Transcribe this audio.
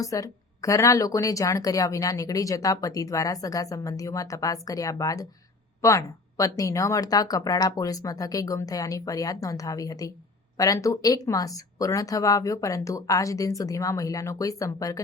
ઘરના લોકોને જાણ કર્યા વિના નીકળી જતા પતિ દ્વારા સગા સંબંધીઓમાં તપાસ કર્યા બાદ પણ પત્ની ન મળતા કપરાડા પોલીસ મથકે ગુમ થયાની ફરિયાદ નોંધાવી હતી. પરંતુ એક માસ પૂર્ણ થવા આવ્યો, પરંતુ આજ દિન સુધીમાં મહિલાનો કોઈ સંપર્ક.